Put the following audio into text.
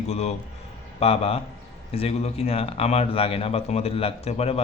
গুলো পাবা, যেগুলো কিনা আমার লাগে না বা তোমাদের লাগতে পারে বা।